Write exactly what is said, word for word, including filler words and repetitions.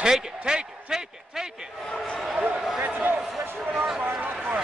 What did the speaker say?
Take it, take it, take it, take it.